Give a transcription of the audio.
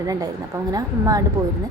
ഉണ്ടായിരുന്നു. അപ്പോൾ അങ്ങനെ ഉമ്മ അങ്ങോട്ട് പോയിരുന്നു.